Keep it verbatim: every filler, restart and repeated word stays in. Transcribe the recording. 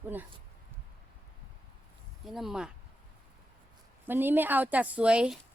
คุณนะ นี่น้ำหมาก วันนี้ไม่เอาจัดสวย